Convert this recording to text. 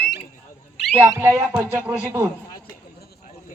की आपल्या या पंचक्रोशीतून.